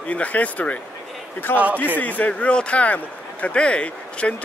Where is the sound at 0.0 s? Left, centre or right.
Left.